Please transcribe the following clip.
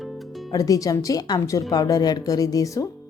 અડધી ચમચી આમચૂર powder add કરી દઈશું.